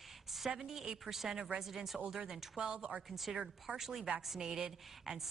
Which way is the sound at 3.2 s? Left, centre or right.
Centre.